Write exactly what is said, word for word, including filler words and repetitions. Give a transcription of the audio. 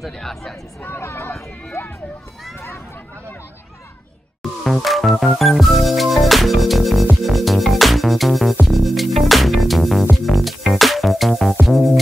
这里啊，下期视频再见，拜拜。